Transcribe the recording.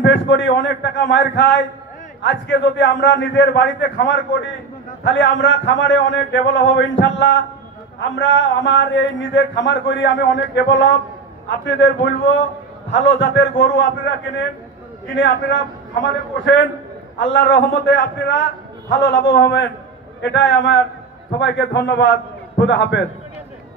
Invest করি, অনেক টাকা মায়ের খাই। আজকে যদি আমরা নিজের বাড়িতে খামার করি, তাহলে আমরা খামারে অনেক ডেভেলপ হবো ইনশাল্লাহ। আমরা আমার এই নিজের খামার করি, আমি অনেক ডেভেলপ। আপনাদের বলবো, ভালো জাতের গরু আপনারা কেনেন, কিনে আপনারা খামারে বসেন, আল্লাহর রহমতে আপনারা ভালো লাভবান হবেন। এটাই আমার। সবাইকে ধন্যবাদ, খুদা হাফেজ।